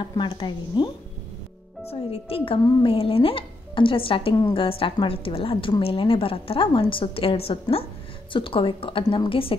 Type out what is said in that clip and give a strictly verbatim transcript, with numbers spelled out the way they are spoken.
ಮಾಡ್ತಾಯಿದ್ದೀನಿ. ಸೊ ಈ ರೀತಿ ಗಮ್ ಮೇಲೇ, ಅಂದರೆ ಸ್ಟಾರ್ಟಿಂಗ್ ಸ್ಟಾರ್ಟ್ ಮಾಡಿರ್ತೀವಲ್ಲ ಅದ್ರ ಮೇಲೇ ಬರೋ ಥರ ಒಂದು ಸುತ್ತು ಎರಡು ಸುತ್ತನ್ನ ಸುತ್ಕೋಬೇಕು. ಅದು ನಮಗೆ.